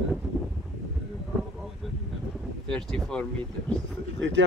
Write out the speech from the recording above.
34 متر. 34 meters. C'était.